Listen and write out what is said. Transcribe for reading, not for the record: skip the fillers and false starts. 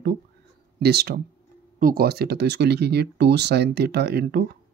To this term 2 cos theta, तो इसको लिखेंगे 2 sine theta into.